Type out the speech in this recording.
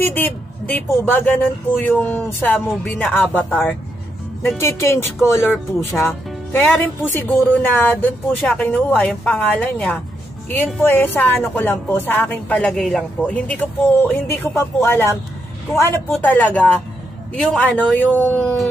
Di po ba ganun po yung sa movie na Avatar? Nagche-change color po siya. Kaya rin po siguro na doon po siya kinuha yung pangalan niya. Yun po eh sa ano ko lang po, sa aking palagay lang po. Hindi ko pa po alam kung ano po talaga yung ano, yung